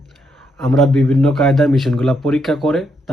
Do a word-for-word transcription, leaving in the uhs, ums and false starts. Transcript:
আমরা বিভিন্ন কায়দায় মেশিনগুলো পরীক্ষা করে।